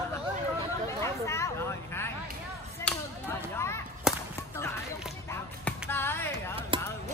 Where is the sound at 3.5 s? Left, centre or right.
Centre.